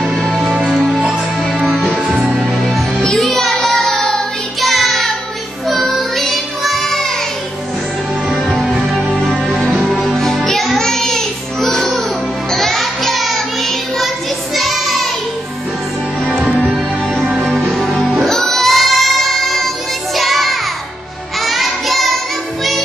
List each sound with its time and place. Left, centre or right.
0.5 s music: centre
1.9 s music: centre
3.2 s music: centre
3.5 s child singing: centre
8.5 s music: centre
12.4 s child singing: centre
17.2 s music: centre
17.7 s music: centre
21.4 s child singing: centre